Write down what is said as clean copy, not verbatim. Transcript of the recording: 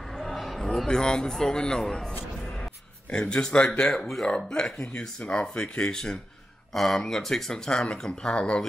And we'll be home before we know it. And just like that, we are back in Houston off vacation. I'm going to take some time and compile all